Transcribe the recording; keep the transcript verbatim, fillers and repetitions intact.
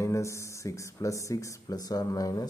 Minus six plus six plus or minus.